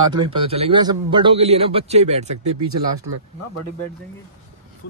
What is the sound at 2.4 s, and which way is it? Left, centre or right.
Speech, right.